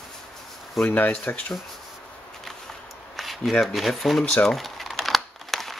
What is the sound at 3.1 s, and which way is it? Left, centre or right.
Speech, centre.